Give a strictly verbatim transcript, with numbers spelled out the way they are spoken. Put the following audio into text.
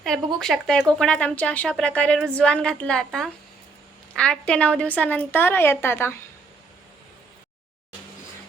तर बघू शकताय, कोकणात आमच्या अशा प्रकारे रुजवान घातला. आता आठ ते नऊ दिवसानंतर येतात आता.